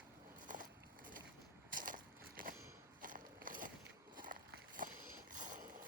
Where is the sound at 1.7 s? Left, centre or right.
Right.